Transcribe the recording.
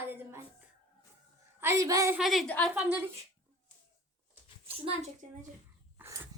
Dedim ben. Hadi arkam dönük. Şuradan çektin hacı.